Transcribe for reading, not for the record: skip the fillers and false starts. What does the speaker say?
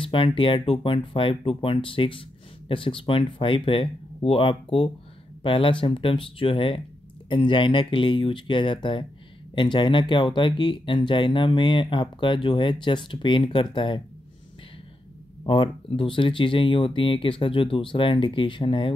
Span TR 2.5, 2.6 या 6.5 है, वो आपको पहला सिम्टम्स जो है एंजाइना के लिए यूज किया जाता है। एंजाइना क्या होता है कि एंजाइना में आपका जो है चेस्ट पेन करता है। और दूसरी चीज़ें ये होती हैं कि इसका जो दूसरा इंडिकेशन है।